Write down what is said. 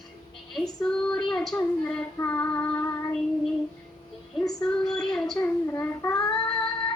हे सूर्य चंद्र तारे, हे सूर्य चंद्र तारे.